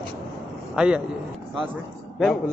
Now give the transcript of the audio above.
आइए आइए। कहाँ से? मैम।